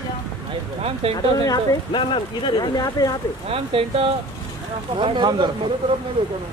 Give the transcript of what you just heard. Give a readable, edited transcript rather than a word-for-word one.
Ma'am centre, यहाँ पे। Ma'am ma'am इधर इधर, यहाँ पे, यहाँ पे। Ma'am centre. मेरे तरफ नहीं देखा।